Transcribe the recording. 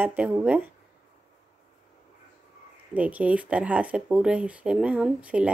आते हुए देखिए इस तरह से पूरे हिस्से में हम सिलाई।